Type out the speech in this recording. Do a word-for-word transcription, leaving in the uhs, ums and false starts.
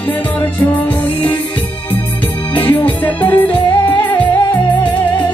Me marcho y yo sé perder.